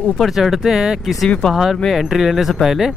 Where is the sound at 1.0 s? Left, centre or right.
Centre.